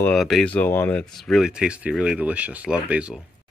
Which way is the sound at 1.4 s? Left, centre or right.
Centre.